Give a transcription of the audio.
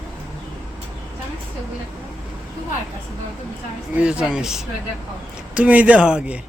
তোমার কাছে দাও, তুমি চামিচ। এই যে চামিচ। করে দেখো। তুমি দেখো আগে।